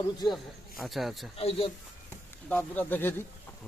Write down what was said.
রুচি আছে। আচ্ছা আচ্ছা। এই যে দাঁতটা দেখে দিই।